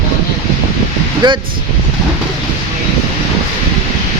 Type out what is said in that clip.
Goods.